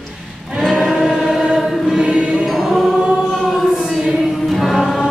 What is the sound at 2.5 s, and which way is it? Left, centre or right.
Choir, centre.